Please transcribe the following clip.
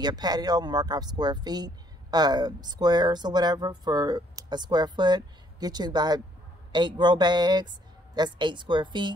Your patio, mark off square feet, squares or whatever for a square foot. Get you about 8 grow bags. That's 8 square feet.